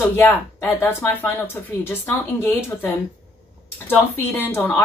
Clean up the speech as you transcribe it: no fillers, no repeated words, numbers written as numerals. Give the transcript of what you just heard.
So yeah, that's my final tip for you. Just don't engage with them. Don't feed in, don't